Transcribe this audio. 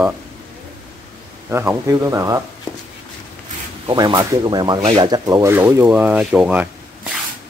Nó không thiếu đứa nào hết. Có mẹ mật chứ, có mẹ mật nãy giờ chắc lủi vô chuồng rồi.